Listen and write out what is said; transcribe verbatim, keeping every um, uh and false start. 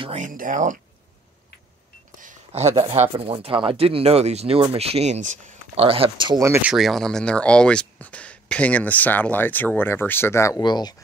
Drain down. I had that happen one time. I didn't know these newer machines are have telemetry on them, and they're always pinging the satellites or whatever. So that will